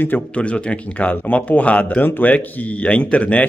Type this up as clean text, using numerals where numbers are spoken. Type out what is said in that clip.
Interruptores eu tenho aqui em casa? É uma porrada. Tanto é que a internet